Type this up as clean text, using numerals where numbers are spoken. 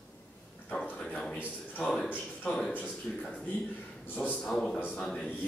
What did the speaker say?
To, które miało miejsce wczoraj, przedwczoraj, przez kilka dni, zostało nazwane.